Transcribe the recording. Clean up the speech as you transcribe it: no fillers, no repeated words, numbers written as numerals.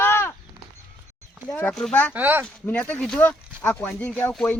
શકરુબા, મેં તો કીધું આ કોંજીન કેવું કોઈ.